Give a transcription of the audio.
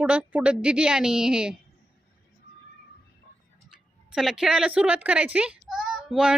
पुढं पुढं दिदी आणि हे. चला, खेळायला सुरुवात करायची. वन.